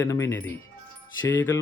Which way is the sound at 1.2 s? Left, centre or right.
Left.